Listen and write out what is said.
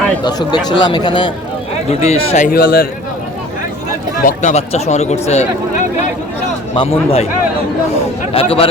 দর্শক দেখছিলাম এখানে দুটি শাহিওয়ালের বকনা বাচ্চা সংগ্রহ করছে মামুন ভাই, একেবারে।